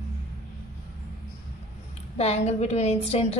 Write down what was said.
The angle between incident